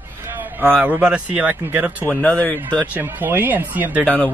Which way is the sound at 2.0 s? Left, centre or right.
Centre.